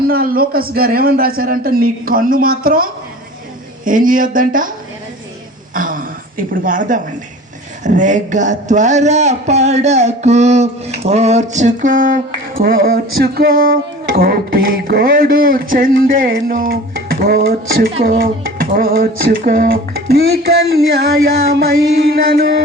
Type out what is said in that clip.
Locus గారు ఏమని రాశారంటే, నీ కన్ను మాత్రం ఏం చేయొద్దంట. ఇప్పుడు పాడదామండి. రెగ త్వర పడకు, ఓర్చుకో ఓర్చుకో, కోపి గోడు చెందేను, ఓర్చుకో ఓర్చుకో, నీ కన్యాయమైనను.